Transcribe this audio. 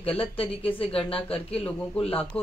गलत तरीके से गणना करके लोगों को लाखों।